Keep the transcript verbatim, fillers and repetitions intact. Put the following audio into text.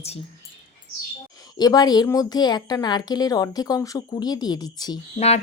এবার এর মধ্যে একটা নারকেলের অর্ধেক অংশ কুড়িয়ে দিয়ে দিচ্ছি।